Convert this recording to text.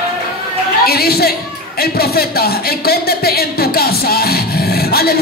Y dice el profeta: escóndete en tu casa. Aleluya.